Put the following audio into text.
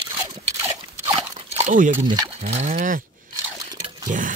오, 여기 있네. 아, 야.